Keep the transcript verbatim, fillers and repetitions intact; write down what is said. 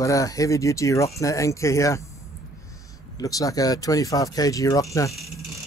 Got a heavy duty Rocna anchor here. Looks like a twenty-five kilogram Rocna.